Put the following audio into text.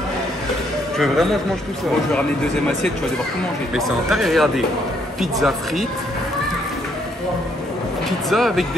Tu veux vraiment que je mange tout ça? Moi, je vais ramener une deuxième assiette, tu vas devoir tout manger. Mais c'est un taré, regardez. Pizza frites. Pizza avec des.